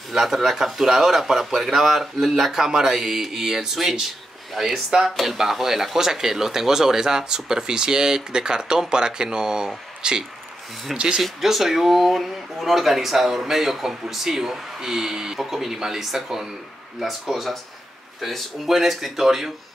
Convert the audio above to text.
La capturadora para poder grabar la cámara y el switch. Sí. Ahí está. Y el bajo de la cosa, que lo tengo sobre esa superficie de cartón para que no... Sí. Sí, sí. Yo soy un organizador medio compulsivo y un poco minimalista con las cosas. Entonces, un buen escritorio.